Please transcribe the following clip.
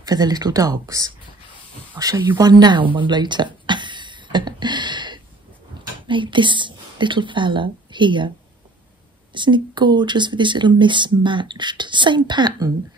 For the little dogs. I'll show you one now and one later. Made this little fella here. Isn't it gorgeous with this little mismatched, same pattern,